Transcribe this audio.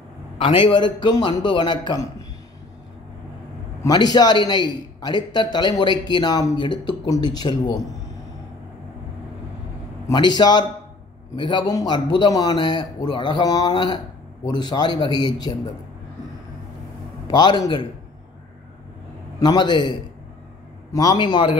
அனைவருக்கும் அன்பு வணக்கம். மடிசாரினை அடுத்த தலைமுறைக்கு நாம் எடுத்துக்கொண்டு செல்வோம். மடிசார் மிகவும் அற்புதமான ஒரு அழகான ஒரு சாரி வகையைச் சேர்ந்தது. பாருங்கள், நமது மாமிமார்கள்.